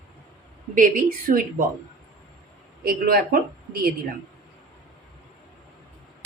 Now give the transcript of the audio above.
Baby sweet বল, এগুলো এখন দিয়ে দিলাম।